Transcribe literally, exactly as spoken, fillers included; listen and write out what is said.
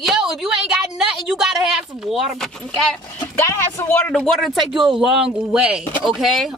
Yo, if you ain't got nothing, you gotta have some water, okay? Gotta have some water. The water to take you a long way, okay?